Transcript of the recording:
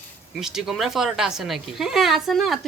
মিষ্টি কুমড়া পরোটা আছে নাকি? হ্যাঁ, আছে না।